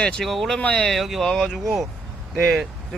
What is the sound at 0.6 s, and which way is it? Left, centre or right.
Speech, left.